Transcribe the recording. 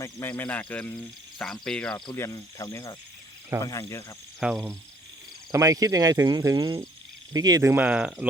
ไม่น่าเกิน3 ปีก็ทุเรียนแถวนี้ก็ ครับ ค่อนข้างเยอะครับ ครับผม ทำไมคิดยังไงถึงพี่กี้ถึงมาล